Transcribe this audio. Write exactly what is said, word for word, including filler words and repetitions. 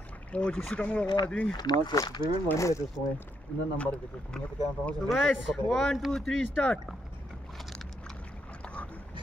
ओ जिसी टंगलो को आदमी। मां से पेमेंट माने तो सोए इना नंबर के तो तो क्या। So guys, one two three start.